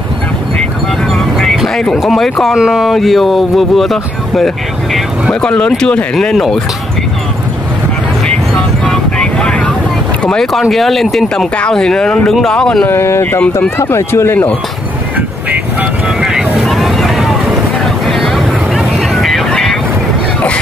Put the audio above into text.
Nay cũng có mấy con diều vừa vừa thôi, mấy con lớn chưa thể lên nổi. Có mấy con kia lên trên tầm cao thì nó đứng đó, còn tầm thấp mà chưa lên nổi.